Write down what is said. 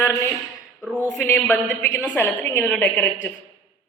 റൂഫിനെയും ബന്ധിപ്പിക്കുന്ന സ്ഥലത്ത് ഇങ്ങനെ ഒരു ഡെക്കറേറ്റീവ്.